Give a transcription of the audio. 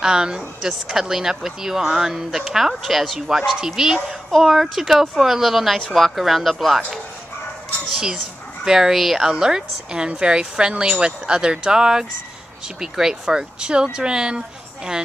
Just cuddling up with you on the couch as you watch TV, or to go for a little nice walk around the block. She's very alert and very friendly with other dogs. She'd be great for children, and